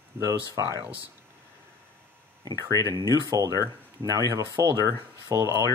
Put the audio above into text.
those files and create a new folder. Now you have a folder full of all your